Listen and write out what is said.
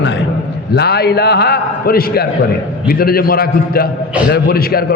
নাই। লা ইলাহা পরিষ্কার করে, ভিতরে যে মরা কুত্তা এটা পরিষ্কার।